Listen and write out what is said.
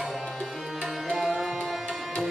(no speech)